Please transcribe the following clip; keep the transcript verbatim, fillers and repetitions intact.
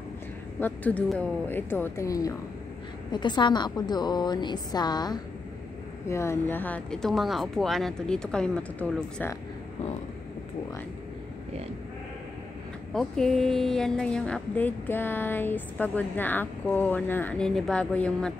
What to do? So, ito, tingnan nyo. May kasama ako doon, isa. Yan, lahat. Itong mga upuan na to, dito kami matutulog sa oh, upuan. Yan. Okay, yan lang yung update, guys. Pagod na ako, na ninibago yung mata.